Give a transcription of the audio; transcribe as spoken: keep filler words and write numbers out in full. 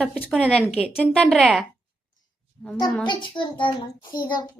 తప్పించుకునేదానికి చింతండ్రే అమ్మమ్మ. తప్పించుకుంటాను సిరప్.